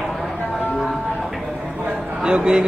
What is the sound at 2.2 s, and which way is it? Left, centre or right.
Speech, centre.